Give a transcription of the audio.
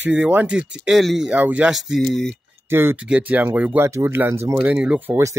If they want it early, I will just tell you to get Yango. You go at Woodlands more, then you look for Western.